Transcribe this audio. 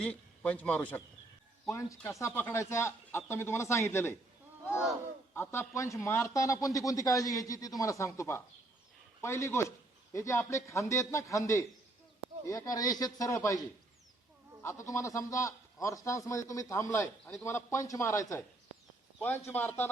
पंच मारू शकता. पंच कसा पकडायचा आता मी तुम्हाला सांगितलेलं आहे. आता पंच मारताना कोणती कोणती काळजी घ्यायची ते तुम्हाला सांगतो पहा. पहिली गोष्ट, हे जे आपले खांदे आहेत ना, खांदे हे एका रेषेत सरळ पाहिजे. आता तुम्हाला समजा हॉर्स मध्ये तुम्ही थांबलाय आणि तुम्हाला पंच मारायचा आहे. पंच मारताना.